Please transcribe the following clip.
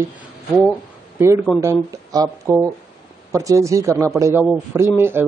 वो paid content आपको purchase ही करना पड़ेगा, वो फ्री में।